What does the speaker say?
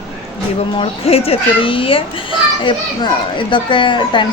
ദീപമോൾക്ക് ചെറിയ ഇതൊക്കെ.